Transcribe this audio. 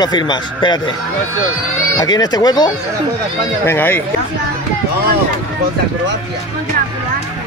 Lo firmas, espérate. Aquí en este hueco. Venga, ahí. No, contra Croacia. Contra Croacia.